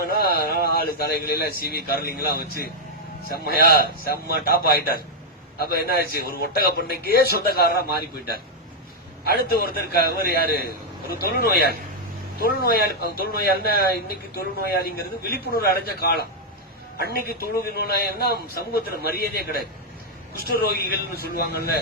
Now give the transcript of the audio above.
ஆளு தலைகளெல்லாம் சீவி கரலிங்கெல்லாம் வச்சு செம்மையா செம்ம டாப் ஆயிட்டார். அப்ப என்ன ஆயிடுச்சு, ஒரு ஒட்டக பண்ணைக்கே சொந்தக்காரரா மாறி போயிட்டார். அடுத்து ஒருத்தர் அவர் யாரு, ஒரு தொழுநோயாளி. தொழுநோயாளின்னா இன்னைக்கு தொழுநோயாளிங்கிறது விழிப்புணர்வு அடைஞ்ச காலம். அன்னைக்கு தொழுநோயாளின்னா சமூகத்துல மரியாதையே கிடையாது. குஷ்டரோகிகள்னு சொல்லுவாங்கல்ல.